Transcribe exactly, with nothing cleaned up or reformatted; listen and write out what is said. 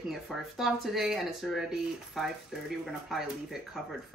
It for iftar today, and it's already five thirty. We're gonna probably leave it covered.